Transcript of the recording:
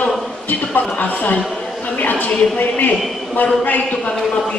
Cito pa'asay kami a cilihay mi, maroray to kami.